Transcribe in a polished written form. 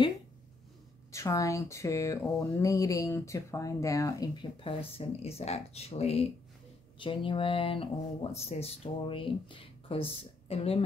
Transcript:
Trying to or needing to find out if your person is actually genuine or what's their story, because